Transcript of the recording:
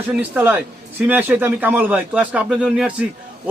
নিচতলায় সিমে সাথে আমি কামাল ভাই। তো আজকে আপনার জন্য নিয়ে আসছি।